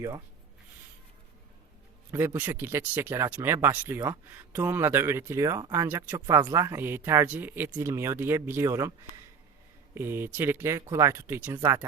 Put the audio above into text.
Ve bu şekilde çiçekler açmaya başlıyor. Tohumla da üretiliyor ancak çok fazla tercih edilmiyor diye biliyorum. Çelikle kolay tuttuğu için zaten.